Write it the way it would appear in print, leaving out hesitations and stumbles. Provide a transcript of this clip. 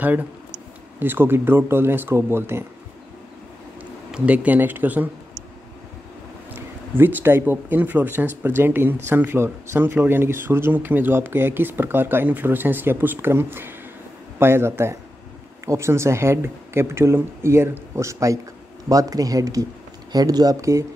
Third, जिसको कि drought tolerance crop बोलते हैं। देखते हैं next question, which type of inflorescence present in sunflower. Sunflower यानी कि सूरजमुखी में जो आपके है किस प्रकार का इनफ्लोरेसेंस या पुष्पक्रम पाया जाता है। ऑप्शन है head, capitulum, year और स्पाइक। बात करें हेड की, हेड जो आपके